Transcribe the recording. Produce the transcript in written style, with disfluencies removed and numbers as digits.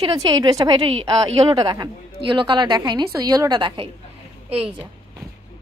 সেটা হচ্ছে এই ড্রেসটা। ভাই, এটা ইয়েলোটা দেখান, ইয়েলো কালার দেখাইনি, সো ইয়েলোটা দেখাই। এই যে।